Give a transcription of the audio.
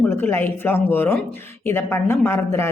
உங்களுக்கு life long வரும். இதை பண்ண மறந்துடாது.